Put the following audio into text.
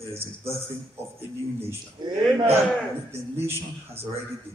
There is a birthing of a new nation. Amen. But the nation has already been.